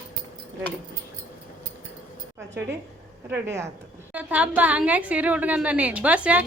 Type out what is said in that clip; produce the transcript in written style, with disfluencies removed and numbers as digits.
Ready, ಪಚಡಿ ready ಆಯ್ತು. ಇವತ್ತು ಹಬ್ಬ, ಹಂಗಾಗಿ ಸೀರೆ ಉಟ್ಕೊಂಡನಿ. ಬಸ್ ಯಾಕೆ?